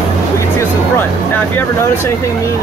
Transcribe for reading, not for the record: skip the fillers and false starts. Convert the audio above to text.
We can see us in front. Now, if you ever notice anything, me